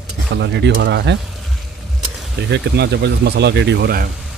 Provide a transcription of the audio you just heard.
मसाला ready हो रहा है, देखिए कितना ज़बरदस्त मसाला रेडी हो रहा है।